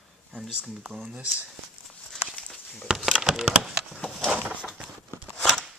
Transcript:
I'm just gonna be blowing this. Put this up here.